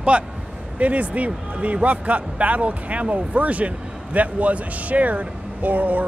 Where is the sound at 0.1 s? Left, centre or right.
Right.